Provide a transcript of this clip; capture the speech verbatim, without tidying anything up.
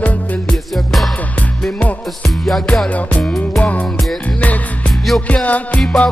Learn to lace your cracker. Me must see a girl who won't get next. You can't keep a